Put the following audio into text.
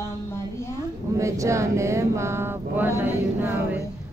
Maria, Umejaa neema, Bwana yu nawe.